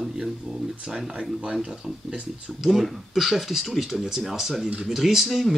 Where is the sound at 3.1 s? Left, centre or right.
Centre.